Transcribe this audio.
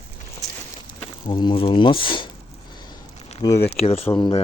Olmaz olmaz. Bu da denk gelir sonunda.